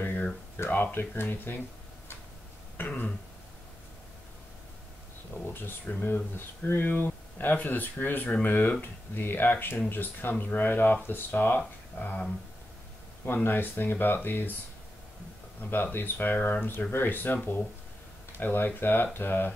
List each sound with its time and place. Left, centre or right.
0.0 s a sound: left
0.9 s speech: left
2.8 s speech: left
5.5 s speech: left
15.7 s speech: left
18.4 s speech: left